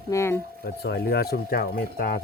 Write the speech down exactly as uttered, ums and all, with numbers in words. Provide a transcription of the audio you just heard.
แม่น เพิ่นซอยเรือซุมเจ้าเมตตา